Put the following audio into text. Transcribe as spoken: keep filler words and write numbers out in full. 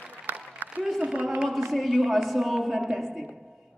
First of all, I want to say you are so fantastic.